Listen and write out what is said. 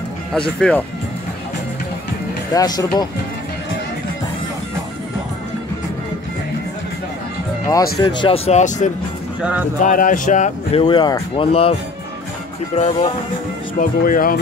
How's it feel? Fashionable? Austin, shouts to Austin. Shout out the tie-dye shop. Here we are. One love. Keep it herbal. Smoke with your homie.